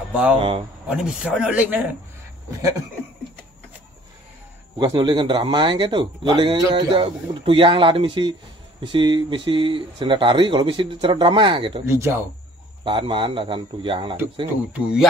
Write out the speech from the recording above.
Bau. Oh, ini bisa nyuling nih. Bukan nyuling drama yang gitu. Nyuling aja tuyang lah ada misi sendratari kalau misi cara drama gitu. Di jauh. Lan man, lasan tuyang lah. Tuyang.